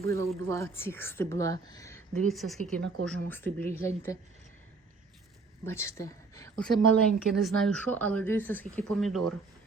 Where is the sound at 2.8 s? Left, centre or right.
Right.